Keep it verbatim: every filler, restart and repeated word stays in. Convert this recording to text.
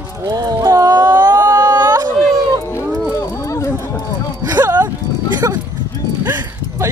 おー。